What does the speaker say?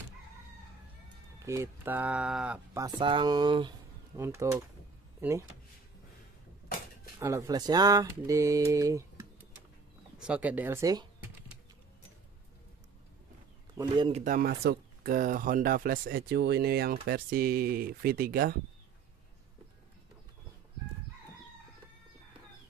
Kita pasang untuk ini alat flashnya di soket DLC. Kemudian kita masuk ke Honda Flash ECU ini yang versi V3.